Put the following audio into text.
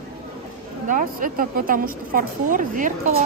Да, это потому что фарфор, зеркало.